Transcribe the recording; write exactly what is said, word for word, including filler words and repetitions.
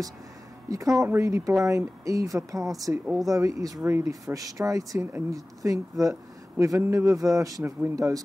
You can't really blame either party, although it is really frustrating, and you'd think that with a newer version of Windows